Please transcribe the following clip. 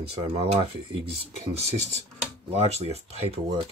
And so my life consists largely of paperwork.